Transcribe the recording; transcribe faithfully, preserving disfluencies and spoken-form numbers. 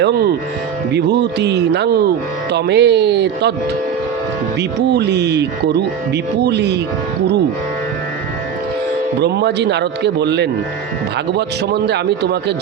বিভূতিনাং তমেতদ্ বিপুলী করু বিপুলী কুরু। ব্রহ্মাজি নারদকে বললেন, ভাগবত সম্বন্ধে আমি তোমাকে।